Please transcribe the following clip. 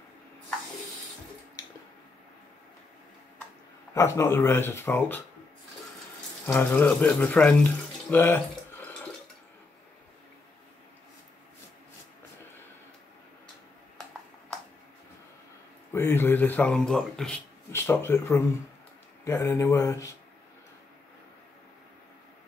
That's not the razor's fault. There's a little bit of a friend there. But usually this alum block just stops it from getting any worse.